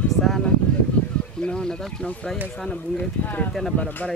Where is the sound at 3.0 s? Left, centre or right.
Left.